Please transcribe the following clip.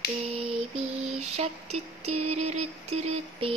Baby shark do do do do do do.